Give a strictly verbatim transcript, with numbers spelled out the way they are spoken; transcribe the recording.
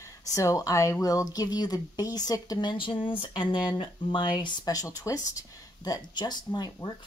So I will give you the basic dimensions and then my special twist that just might work.